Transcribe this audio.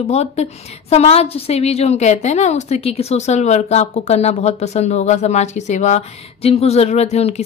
बहुत समाज सेवी जो हम कहते हैं ना, उस तरीके की सोशल वर्क आपको करना बहुत पसंद होगा। समाज की सेवा, जिनको ज़रूरत है उनकी।